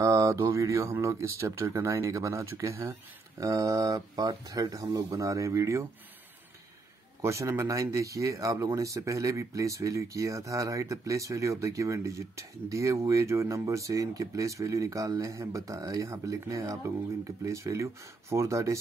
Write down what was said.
दो वीडियो हम लोग इस चैप्टर का 9A का बना चुके हैं। पार्ट थर्ड हम लोग बना रहे हैं video. Question number 9 देखिए, आप लोगों ने इससे पहले भी प्लेस वैल्यू किया था। Write the place value of the given digit. दिए हुए जो नंबर से इनके प्लेस वैल्यू निकालने हैं, बता यहाँ पे लिखने हैं आप लोगों को इनके place value. For the.